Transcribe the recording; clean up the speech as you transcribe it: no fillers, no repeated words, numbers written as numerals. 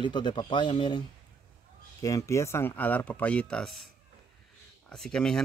De papaya, miren, que empiezan a dar papayitas. Así que mi gente.